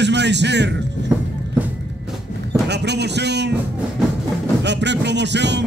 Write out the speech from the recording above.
Maiser. La promoción, la prepromoción.